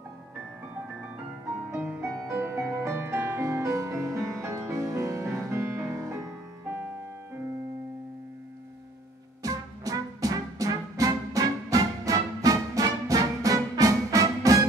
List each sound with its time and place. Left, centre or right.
2.0 s music: right
9.4 s music: right